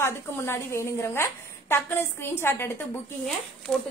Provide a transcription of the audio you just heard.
அதுக்கு முன்னாடி வேணுங்கிறவங்க டக்குன்னு ஸ்கிரீன்ஷாட் எடுத்து புக்கிங்க போட்டு.